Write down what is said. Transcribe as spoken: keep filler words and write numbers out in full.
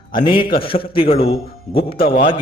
ಅನೇಕ ಶಕ್ತಿಗಳು ಗುಪ್ತವಾಗಿ.